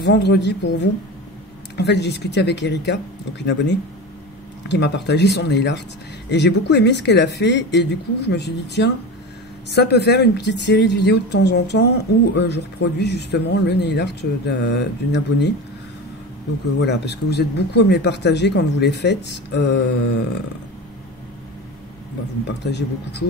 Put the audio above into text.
Vendredi pour vous. En fait, j'ai discuté avec Erika, donc une abonnée, qui m'a partagé son nail art. Et j'ai beaucoup aimé ce qu'elle a fait. Et du coup, je me suis dit, tiens, ça peut faire une petite série de vidéos de temps en temps où je reproduis justement le nail art d'une abonnée. Donc voilà, parce que vous êtes beaucoup à me les partager quand vous les faites. Vous me partagez beaucoup de choses.